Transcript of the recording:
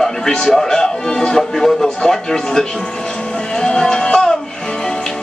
On your VCR now. This might be one of those collector's editions.